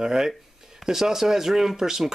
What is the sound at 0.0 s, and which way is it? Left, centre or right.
Speech, centre.